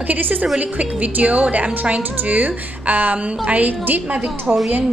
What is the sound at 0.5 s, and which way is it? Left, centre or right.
A woman's voice, right.